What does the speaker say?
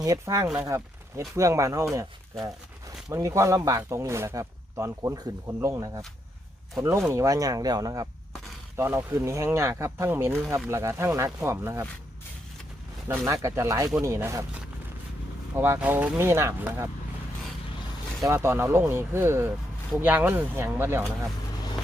เห็ดฟางนะครับเห็ดเฟืองบ้านเฮาเนี่ยก็ มันมีความลำบากตรงนี้แหละครับ ตอนขนขึ้นขนลงนะครับ ขนลงนี่ว่ายากแล้วนะครับ ตอนเอาขึ้นนี่แห้งยากครับทั้งเหม็นครับแล้วก็ทั้งหนักพร้อมนะครับ น้ำหนักก็จะหลายกว่านี้นะครับ เพราะว่าเขามีน้ำนะครับ แต่ว่าตอนเอาลงนี่คือทุกอย่างมันแห้งหมดแล้วนะครับ